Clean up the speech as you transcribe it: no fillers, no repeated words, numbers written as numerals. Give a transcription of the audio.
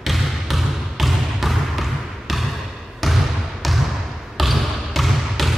(no speech)